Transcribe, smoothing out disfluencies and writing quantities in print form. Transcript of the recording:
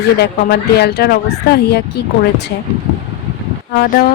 যে দেখো আমার দেয়ালটার অবস্থা, হিয়া কি করেছে। খাওয়া দাওয়া।